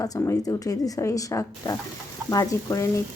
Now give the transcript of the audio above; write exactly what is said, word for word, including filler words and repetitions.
কাঁচামরিচ দিয়ে উঠিয়ে দিয়েছি। আর এই শাকটা ভাজি করে নিচ্ছি।